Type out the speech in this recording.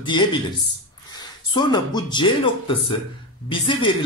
Diyebiliriz. Sonra bu C noktası bize verilen